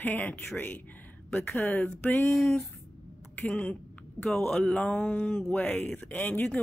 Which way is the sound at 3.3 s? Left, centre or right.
Left.